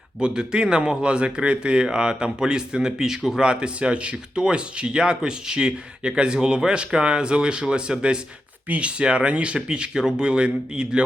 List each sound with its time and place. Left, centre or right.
0.2 s speech: centre